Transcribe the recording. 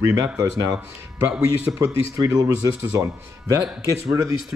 Remap those now, but we used to put these three little resistors on. That gets rid of these three.